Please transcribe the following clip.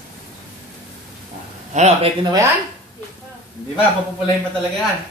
Ano, pwede na ba yan? Hindi pa. Hindi ba? Papupulahin pa talaga yan.